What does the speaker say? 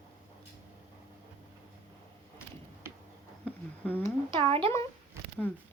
Hı hı. Doğru mu? Hı.